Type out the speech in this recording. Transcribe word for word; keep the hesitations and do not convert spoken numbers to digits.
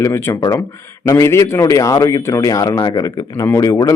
எலுமிச்சம் பழம் நம்ம இதயத்தினுடைய ஆரோக்கியத்தினுடைய அரணாக இருக்குது. நம்முடைய உடல்.